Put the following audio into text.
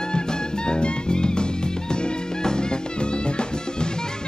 (no speech)